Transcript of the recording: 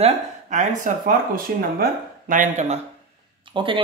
Answer for question number 9 கண்ணா. ஓகேங்களா?